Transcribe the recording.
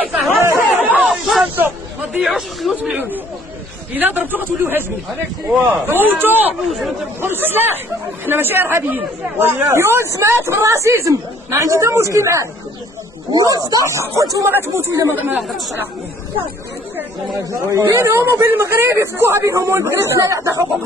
ما تضيعوش حق يونس بالعنف، الا ضربتو غتوليو هاجمين. غوتو خرج السلاح، حنا ماشي إرهابيين. يونس مات بال racisme، ما عندي حتى مشكل معاه. يونس دار حقو، نتوما غتموتوا الا ما هضرتوش على حقكم. بينهم وبين المغرب يفكوها بينهم والمغرب، حنا عندنا حقوق.